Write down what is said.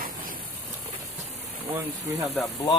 Once we have that block.